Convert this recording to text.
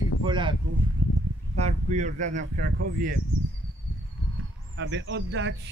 Polaków w Parku Jordana w Krakowie, aby oddać.